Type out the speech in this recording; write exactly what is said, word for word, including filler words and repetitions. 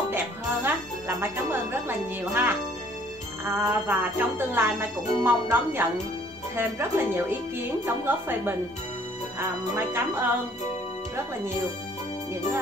Đẹp hơn á, là Mai cảm ơn rất là nhiều ha. À, và trong tương lai Mai cũng mong đón nhận thêm rất là nhiều ý kiến đóng góp phê bình. À, Mai cảm ơn rất là nhiều những.